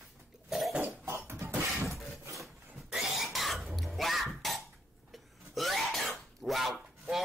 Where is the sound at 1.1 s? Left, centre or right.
Right.